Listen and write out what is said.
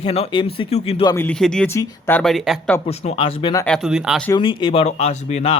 নাও, MCQ কিন্তু আমি লিখে দিয়েছি, তার বাইরে একটা প্রশ্ন আসবে না, এতদিন আসেওনি, এবারও আসবে না।